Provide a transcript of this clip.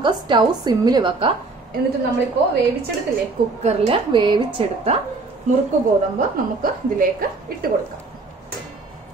Stove സിമ്മിൽ വെക്കാം. എന്നിട്ട് നമ്മളിപ്പോൾ വേവിച്ചെടുത്തില്ലേ, കുക്കറിൽ വേവിച്ചെടുത്ത നുറുക്ക് ഗോതമ്പ് നമുക്ക് ഇതിലേക്ക് ഇട്ട് കൊടുക്കാം.